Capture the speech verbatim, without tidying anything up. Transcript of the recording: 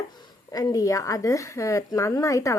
എന്ത് ചെയ്യുക, അത് നന്നായി തിള.